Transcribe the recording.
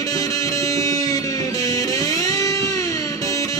(no speech)